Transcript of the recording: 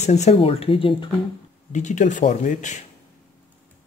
Sensor voltage into digital format.